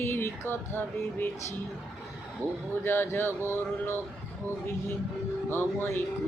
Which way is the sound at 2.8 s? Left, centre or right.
Left.